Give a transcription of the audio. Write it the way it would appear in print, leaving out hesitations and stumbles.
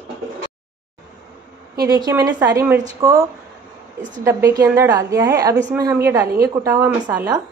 ये देखिए, मैंने सारी मिर्च को इस डब्बे के अंदर डाल दिया है। अब इसमें हम ये डालेंगे कुटा हुआ मसाला।